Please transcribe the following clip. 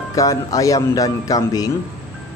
Ayam dan kambing.